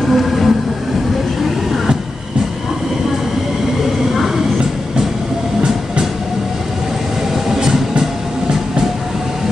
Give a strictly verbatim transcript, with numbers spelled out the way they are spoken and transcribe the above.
The train.